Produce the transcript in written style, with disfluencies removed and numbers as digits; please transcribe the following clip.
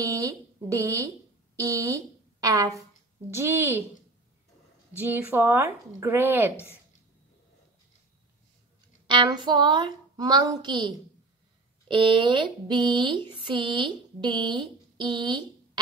D, E, F, G. G for grapes. M for monkey. A, B, C, D, E,